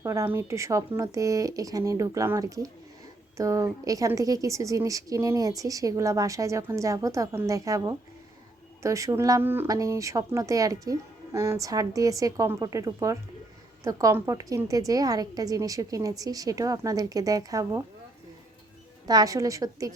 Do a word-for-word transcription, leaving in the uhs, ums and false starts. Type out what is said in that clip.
পর আমি একটু স্বপ্নতে এখানে ঢুকলাম আর কি। তো এখান থেকে কিছু জিনিস কিনে নিয়েছি, সেগুলো বাসায় যখন যাব তখন দেখাবো। তো শুনলাম মানে স্বপ্নতে আর কি ছাড় দিয়েছে কমফোর্টের উপর। তো কমফোর্ট কিনতে যেয়ে আরেকটা জিনিসও কিনেছি, সেটাও আপনাদেরকে দেখাবো। তা আসলে সত্যি।